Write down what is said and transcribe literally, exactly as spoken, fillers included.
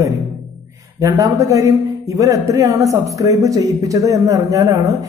കാര്യം. രണ്ടാമത്തെ കാര്യം, ഇവരെത്രയാണ് സബ്സ്ക്രൈബ് ചെയ്യിപ്പിച്ചത് എന്നറിഞ്ഞാലാണ്.